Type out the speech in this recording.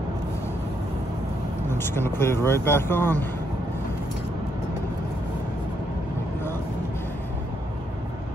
I'm just gonna put it right back on. Like that.